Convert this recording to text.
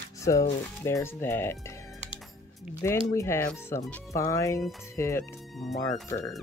So there's that. Then we have some fine tipped markers.